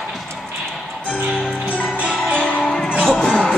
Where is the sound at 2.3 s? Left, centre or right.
Centre.